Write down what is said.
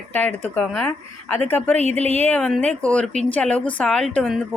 கரெக்டாக எடுத்துக்கோங்க. அதுக்கப்புறம் இதுலேயே வந்து ஒரு பிஞ்ச் அளவுக்கு சால்ட்டு வந்து.